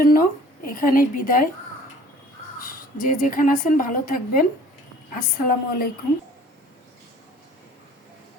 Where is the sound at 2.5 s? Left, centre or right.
Left.